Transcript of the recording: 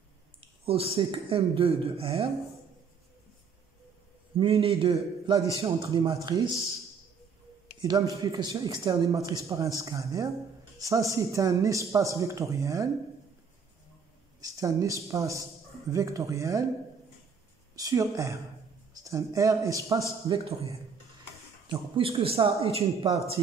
On sait que M2 de R, muni de l'addition entre les matrices et de la multiplication externe des matrices par un scalaire, ça c'est un espace vectoriel, c'est un espace vectoriel sur R. C'est un R espace vectoriel. Donc, puisque ça est une partie